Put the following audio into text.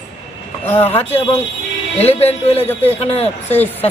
আছে এবং 11, 12-এ যাতে এখানে সেই।